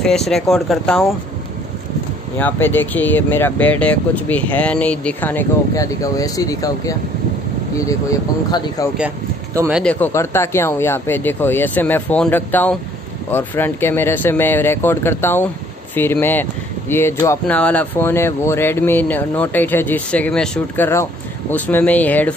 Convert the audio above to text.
Face record करता हूँ। यहाँ पे देखिए ये मेरा बेड है, कुछ भी है नहीं दिखाने को, क्या दिखाऊँ, ऐसी दिखाऊँ क्या, ये देखो ये पंखा दिखाऊँ क्या। तो मैं देखो करता क्या हूँ यहाँ पे, देखो ऐसे मैं फ़ोन रखता हूँ और फ्रंट कैमरे से मैं रिकॉर्ड करता हूँ। फिर मैं ये जो अपना वाला फ़ोन है वो Redmi Note 8 है जिससे कि मैं शूट कर रहा हूँ, उसमें मैं ये हेड।